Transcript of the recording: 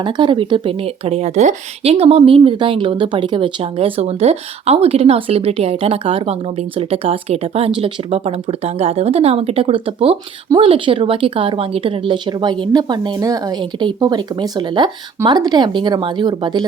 பணக்கார வீட்டு பெண் கிடையாது. எங்க அம்மா மீன் வித்து தான் எங்கள வந்து படிக்க வச்சாங்க. ஸோ வந்து அவங்க கிட்ட நான் செலிபிரிட்டி ஆயிட்டேன். நான் கார் வாங்கணும் அப்படின்னு சொல்லிட்டு காசு கேட்டப்ப ரூ. 5,00,000 பணம் குடுத்தாங்க. அத வந்து நான் அவன்கிட்ட குடுத்தப்போ ரூ. 3,00,000 கார் வாங்கிட்டு ரூ. 2,00,000 என்ன பண்ணேன்னு என்கிட்ட இப்போ வரைக்குமே சொல்லல. மறந்துட்டேன் அப்படிங்கிற மாதிரி ஒரு பதில.